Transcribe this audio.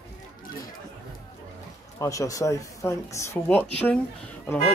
I shall say thanks for watching, and I hope.